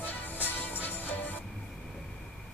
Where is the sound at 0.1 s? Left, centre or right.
Left.